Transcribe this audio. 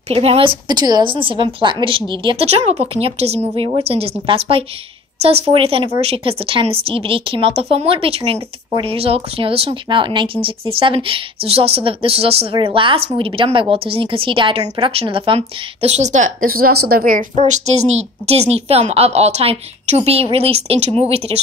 Peter Pan was the 2007 Platinum Edition DVD of The Jungle Book, and yep, Disney Movie Awards and Disney Fast Play. It says 40th anniversary because the time this DVD came out, the film would be turning 40 years old, because, you know, this one came out in 1967. This was also the very last movie to be done by Walt Disney because he died during production of the film. This was also the very first Disney film of all time to be released into movie theaters.